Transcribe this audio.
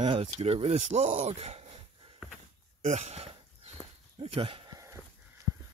Now let's get over this log. Ugh. Okay.